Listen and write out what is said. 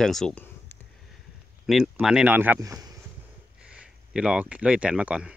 รื่องสูบ นี่มาแน่นอนครับ เดี๋ยวรอรถอีแตนมาก่อน